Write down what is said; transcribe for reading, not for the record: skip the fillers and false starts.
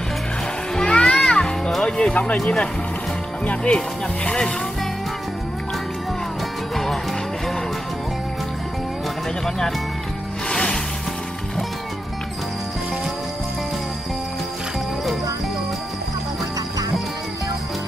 Trời ơi, nhiều sóng này nhìn này. Sóng nhặt đi, sóng nhặt nhanh lên. Rồi, đây cho con nhặt.